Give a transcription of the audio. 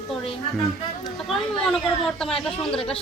করে। এখন মনে করো বর্তমানে একটা সুন্দর একটা।